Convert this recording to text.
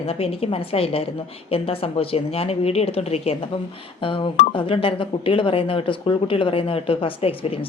അപ്പോൾ എനിക്ക് മനസ്സിലായില്ലായിരുന്നു എന്താ സംഭവിച്ചതെന്ന്. ഞാൻ വീഡിയോ എടുത്തുകൊണ്ടിരിക്കുകയായിരുന്നു. അപ്പം അതിലുണ്ടായിരുന്ന കുട്ടികൾ പറയുന്ന കേട്ടു, സ്കൂൾ കുട്ടികൾ പറയുന്ന കേട്ടു, ഫസ്റ്റ് എക്സ്പീരിയൻസ്.